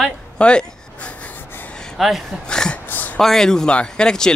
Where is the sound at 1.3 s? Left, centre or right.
Left.